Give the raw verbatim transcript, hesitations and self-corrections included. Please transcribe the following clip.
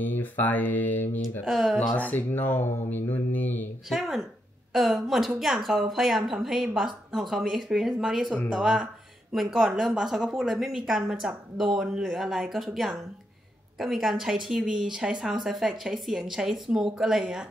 มีไฟมีแบบ เออ lost ใช่ signal มีนู่นนี่ ใช่เหมือน เออ เหมือนทุกอย่างเขาพยายามทำให้ bus ของเขามี experience มากที่สุด อืม แต่ว่าเหมือนก่อนเริ่ม bus เขาก็พูดเลยไม่มีการมาจับโดรนหรืออะไรก็ทุกอย่าง ก็มีการใช้ทีวี ใช้ sound effect ใช้เสียงใช้ smoke อะไรอย่างเงี้ย